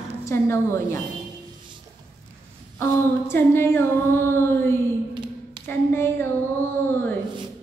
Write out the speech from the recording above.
Chân đâu rồi nhỉ? Ồ, chân đây rồi. Chân đây rồi.